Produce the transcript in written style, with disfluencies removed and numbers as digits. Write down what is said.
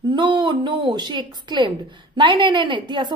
No, no, she exclaimed. नाही, नाही, नाही, नाही, ती असं.